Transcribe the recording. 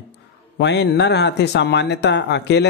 वहीं नर हाथी सामान्यतः अकेले।